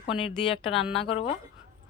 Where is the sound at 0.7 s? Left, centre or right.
Centre.